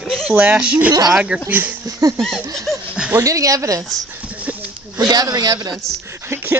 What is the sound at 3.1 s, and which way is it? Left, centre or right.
Speech, right.